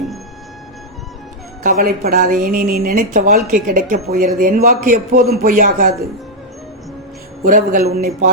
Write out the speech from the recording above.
கவலைப்படாதே, இனி நீ நினைத்த வாழ்க்கை கிடைக்கப் போகிறது. என் வாக்கு எப்போதும் பொய்யாகாது. உறவுகள் உன்னை.